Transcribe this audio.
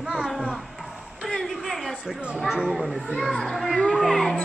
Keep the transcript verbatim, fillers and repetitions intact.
No, no, quello è l'Ikea si Sex trova. giovane.